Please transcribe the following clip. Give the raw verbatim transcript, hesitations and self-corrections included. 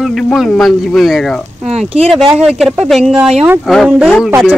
மஞ்சள் போயிடும். கீரை வேக வைக்கிறப்ப வெங்காயம், பூண்டு, பச்சை.